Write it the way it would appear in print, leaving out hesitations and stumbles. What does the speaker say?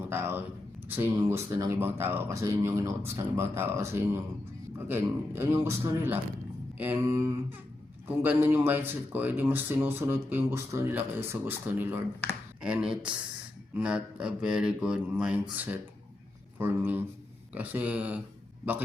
Tao. Kasi yun yung gusto ng ibang tao. Kasi yun yung inuutos ng ibang tao. Kasi yun yung, again, yun yung gusto nila. And kung ganun yung mindset ko, edi mas sinusunod ko yung gusto nila kaysa sa gusto ni Lord. And it's not a very good mindset for me. Kasi bakit